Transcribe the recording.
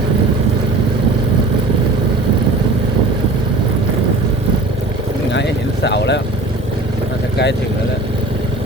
ไงเห็นเสาแล้ว น่าจะใกล้ถึงแล้วแหละ